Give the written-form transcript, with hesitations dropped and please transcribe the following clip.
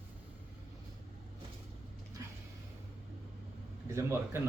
ഇതിലും വർക്ക് തന്നെ.